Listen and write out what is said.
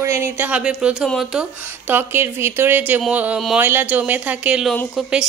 করে নিতে হবে। প্রথমত ত্বকের ভিতরে যে ময়লা জমে থাকে লোমকূপে,